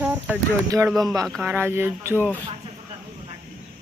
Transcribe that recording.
જો જળબંબાકાર આજે જો.